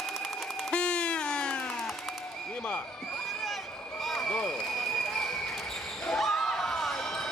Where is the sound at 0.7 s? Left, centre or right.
Centre.